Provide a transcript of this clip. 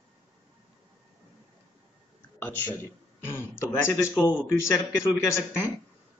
अच्छा जी, तो वैसे तो इसको क्विक सेटअप के थ्रू भी कर सकते हैं।